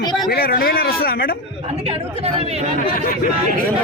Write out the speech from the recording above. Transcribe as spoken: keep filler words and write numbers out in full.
వీళ్ళ రెండు వేల వస్తుందా మేడం? అందుకే అడుగుతున్నారా మీరు?